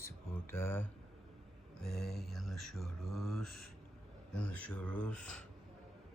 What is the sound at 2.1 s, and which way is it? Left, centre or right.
Music, centre.